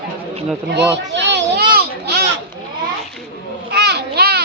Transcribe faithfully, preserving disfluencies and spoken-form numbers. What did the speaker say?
নতুন বক্স।